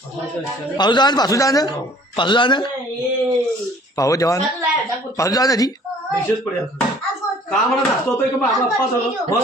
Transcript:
પાછું જવાનું, પાછું જવાનું, પાછું જવાનું, પાછું જવાનું, પાછું જવાનું હજી. વિશેષ પડ્યા. કામના નાસ્તો તો એક આપણા અપ્પા ચાલો.